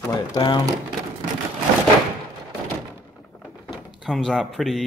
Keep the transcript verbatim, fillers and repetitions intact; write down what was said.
Lay it down. Comes out pretty